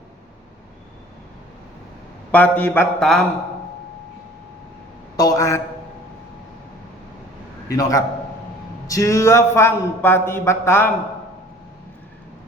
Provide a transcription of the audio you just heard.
ปฏิบัติตาม ตออาต พี่น้องครับ เชื่อฟังปฏิบัติตาม